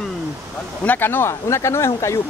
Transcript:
Una canoa. Una canoa es un cayuco.